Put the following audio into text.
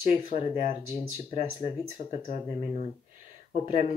Cei fără de argint și preaslăviți făcători de minuni. O prea